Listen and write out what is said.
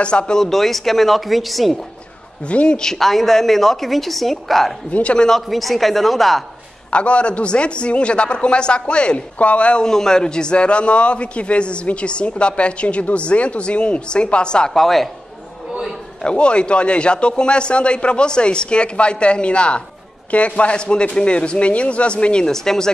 Começar pelo 2, que é menor que 25. 20 ainda é menor que 25, cara. 20 é menor que 25, ainda não dá. Agora, 201 já dá para começar com ele. Qual é o número de 0 a 9 que vezes 25 dá pertinho de 201, sem passar? Qual é? 8. É o 8, olha aí. Já estou começando aí para vocês. Quem é que vai terminar? Quem é que vai responder primeiro? Os meninos ou as meninas? Temos